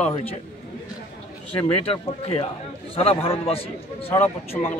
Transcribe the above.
হয়েছে, সে মেয়েটার পক্ষে সারা ভারতবাসী, সারা পশ্চিমবাংলা।